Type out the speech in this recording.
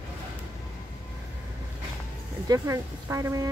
A different Spider-Man.